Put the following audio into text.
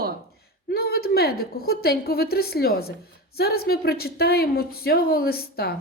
Ну, ведмедику, хутенько витри сльози. Зараз ми прочитаємо цього листа.